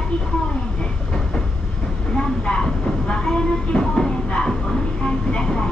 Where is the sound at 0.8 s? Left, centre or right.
Centre.